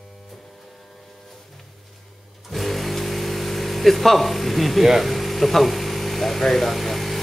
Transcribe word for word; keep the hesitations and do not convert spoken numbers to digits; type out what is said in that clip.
It's pump. Yeah. The pump. Very long, yeah.